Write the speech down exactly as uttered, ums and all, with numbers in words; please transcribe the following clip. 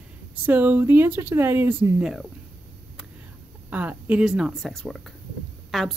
So the answer to that is no. Uh, it is not sex work. Absolutely.